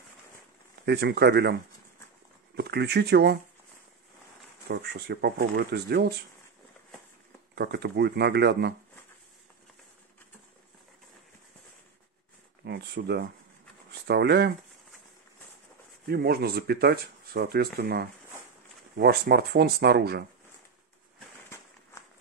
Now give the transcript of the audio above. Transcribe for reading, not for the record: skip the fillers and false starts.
Этим кабелем подключить его. Так, сейчас я попробую это сделать. Как это будет наглядно. Вот сюда вставляем. И можно запитать, соответственно, ваш смартфон снаружи.